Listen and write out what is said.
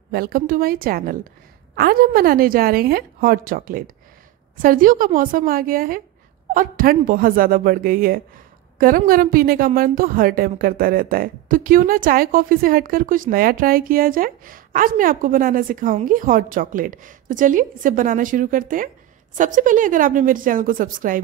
Welcome to my channel. आज हम बनाने जा रहे हैं हॉट चॉकलेट। सर्दियों का मौसम आ गया है और ठंड बहुत ज़्यादा बढ़ गई है। गरम गरम पीने का मन तो हर टाइम करता रहता है, तो क्यों ना चाय कॉफ़ी से हटकर कुछ नया ट्राई किया जाए। आज मैं आपको बनाना सिखाऊंगी हॉट चॉकलेट। तो चलिए इसे बनाना शुरू करते हैं। सबसे पहले अगर आपने मेरे चैनल को सब्सक्राइब